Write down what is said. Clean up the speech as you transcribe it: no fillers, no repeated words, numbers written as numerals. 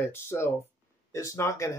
Itself, it's not going to.